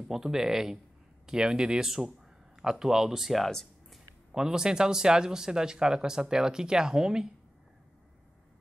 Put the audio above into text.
.br, que é o endereço atual do SIASE. Quando você entrar no SIASE, você dá de cara com essa tela aqui, que é a Home.